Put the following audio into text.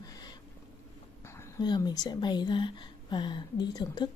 Bây giờ mình sẽ bày ra và đi thưởng thức.